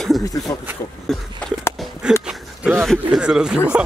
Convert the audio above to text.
Kaj se razgibava.